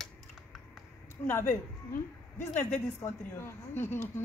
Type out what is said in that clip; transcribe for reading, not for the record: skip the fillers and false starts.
Una babe, business dey this country o.